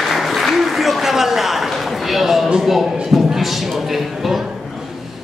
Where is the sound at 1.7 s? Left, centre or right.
Centre.